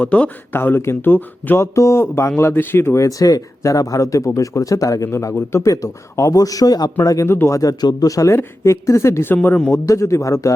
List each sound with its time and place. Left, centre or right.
0.0 s speech: centre
0.5 s a woman's voice: left
3.0 s speech: left
5.0 s speech: left
7.3 s a woman's voice: left
7.5 s a woman's voice: left
9.3 s speech: left
9.8 s speech: left